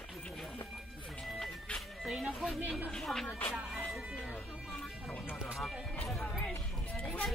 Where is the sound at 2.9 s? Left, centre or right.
Centre.